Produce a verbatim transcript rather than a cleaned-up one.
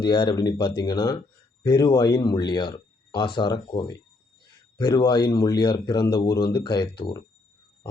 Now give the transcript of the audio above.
யார் அப்படின்னு பார்த்தீங்கன்னா பெருவாயின் முள்ளியார், ஆசாரக்கோவை. பெருவாயின் முள்ளியார் பிறந்த ஊர் வந்து கயத்தூர்.